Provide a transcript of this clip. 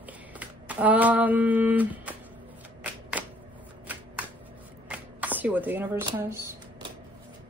Let's see what the universe has.